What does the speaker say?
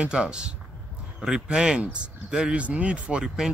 Repentance. Repent. There is need for repentance.